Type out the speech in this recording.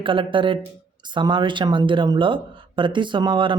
Collectorate సమావేశ మందిరంలో ప్రతి సోమవారం.